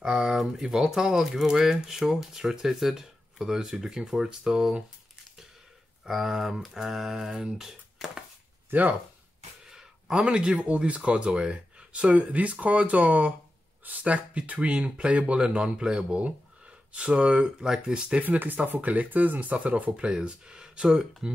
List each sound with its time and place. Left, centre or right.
0.0 s speech: centre
6.0 s speech: centre
8.6 s speech: right
9.7 s a sound: centre
10.2 s speech: centre
18.2 s speech: right; by 21.1 s centre